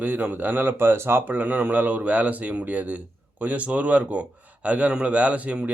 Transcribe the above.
நம்ம அதனால் சாப்பிட்லன்னா நம்மளால் ஒரு வேலை செய்ய முடியாது. கொஞ்சம் சோர்வாக இருக்கும். அதுக்காக நம்மளை வேலை செய்ய முடியாது.